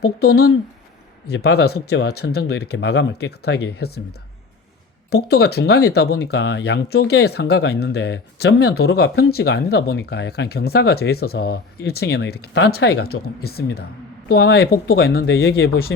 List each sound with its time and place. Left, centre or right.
0.0 s speech: left
5.1 s speech: left